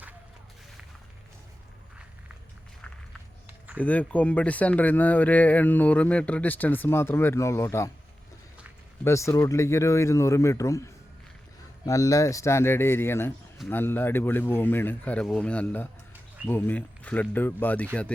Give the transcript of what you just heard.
ഇത് കൊമ്പടി സെൻറ്ററിൽ നിന്ന് ഒരു 800 മീറ്റർ ഡിസ്റ്റൻസ് മാത്രം വരുന്നുള്ളൂ കേട്ടോ. ബസ് റൂട്ടിലേക്ക് ഒരു 200 മീറ്ററും. നല്ല സ്റ്റാൻഡേർഡ് ഏരിയയാണ്. നല്ല അടിപൊളി ഭൂമിയാണ്. കരഭൂമി, നല്ല ഭൂമി, ഫ്ലഡ് ബാധിക്കാത്ത.